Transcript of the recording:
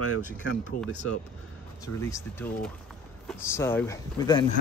Fails, you can pull this up to release the door. So we then